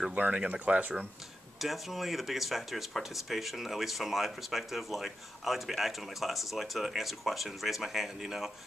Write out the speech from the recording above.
Learning in the classroom? Definitely the biggest factor is participation, at least from my perspective. Like, I like to be active in my classes. I like to answer questions, raise my hand, you know.